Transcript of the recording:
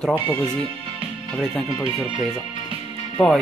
Troppo, così avrete anche un po' di sorpresa. Poi.